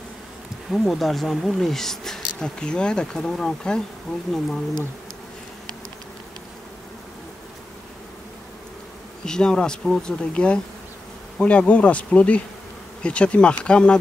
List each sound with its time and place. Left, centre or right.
0.7 s insect: centre
9.2 s insect: centre
11.4 s bee: left